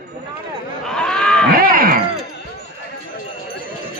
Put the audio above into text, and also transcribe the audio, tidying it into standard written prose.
ఆ!